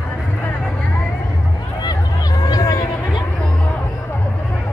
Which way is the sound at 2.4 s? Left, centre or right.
Left.